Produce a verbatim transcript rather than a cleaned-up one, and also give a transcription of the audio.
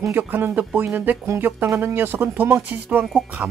공격하는 듯 보이는데 공격당하는 녀석은 도망치지도 않고 가만히.